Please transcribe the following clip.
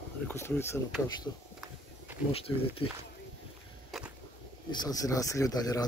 Rekonstruisano kao što možete vidjeti. I sad se nastavlja dalje rad.